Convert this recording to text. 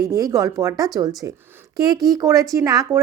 এই নিয়েই গল্প আড্ডা চলছে, কে কী করেছি না করে।